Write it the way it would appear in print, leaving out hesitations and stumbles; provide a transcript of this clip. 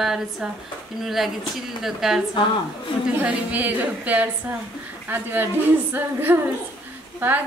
छ, तिम्रो लागि चिल्लो कार छ, मुटुभरि मेरो प्यार छ, आदिवासी सरकार।